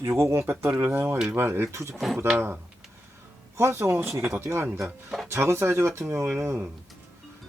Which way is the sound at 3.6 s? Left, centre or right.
Right.